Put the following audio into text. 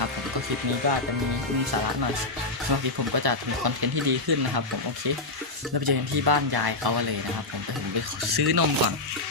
ครับผมก็คลิปนี้ก็อาจจะมีสาระหน่อยสำหรับคลิปผมก็จะทำคอนเทนต์ที่ดีขึ้นนะครับผมโอเคเราไปเจอกันที่บ้านยายเขากันเลยนะครับผมไปซื้อนมก่อน